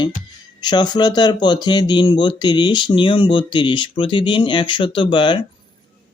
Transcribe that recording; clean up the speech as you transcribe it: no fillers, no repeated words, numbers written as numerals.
সফলতার পথে দিন 32, নিয়ম 32, প্রতিদিন 100 বার।